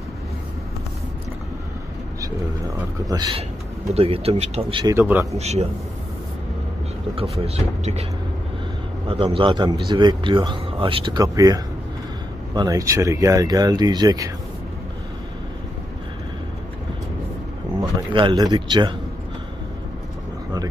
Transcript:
Şöyle arkadaş bu da getirmiş, tam şeyde bırakmış ya. Şurada kafayı söktük. Adam zaten bizi bekliyor. Açtı kapıyı. Bana içeri gel gel diyecek. Bana ilerledikçe.